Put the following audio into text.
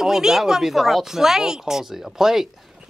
We need one for a plate. Oh, that would be the ultimate Volk Halsey. A plate.